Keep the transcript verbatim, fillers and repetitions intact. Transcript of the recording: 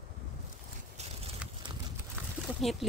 เห็ด